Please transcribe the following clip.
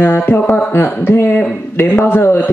Theo con, thế đến bao giờ?